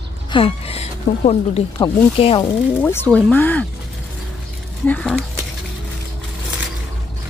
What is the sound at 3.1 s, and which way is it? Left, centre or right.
Speech, centre.